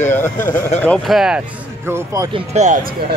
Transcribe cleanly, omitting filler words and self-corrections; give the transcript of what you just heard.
Yeah. Go Pats. Go fucking Pats, guys.